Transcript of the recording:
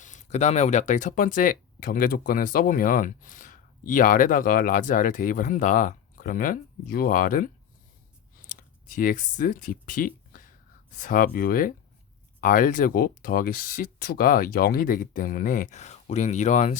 그 다음에 우리 아까 이 첫 번째 경계 조건을 써보면 이 R에다가 large R을 대입을 한다. 그러면 UR은 dx dp 4뮤의 R제곱 더하기 C2가 0이 되기 때문에 우린 이러한